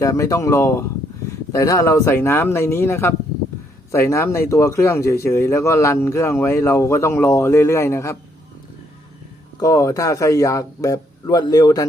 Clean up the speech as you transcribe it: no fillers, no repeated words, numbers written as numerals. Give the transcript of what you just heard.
จะไม่ต้องรอ แต่ถ้าเราใส่น้ำในนี้นะครับ ใส่น้ำในตัวเครื่องเฉยๆ แล้วก็รันเครื่องไว้เราก็ต้องรอเรื่อยๆนะครับ ก็ถ้าใครอยากแบบรวดเร็วทัน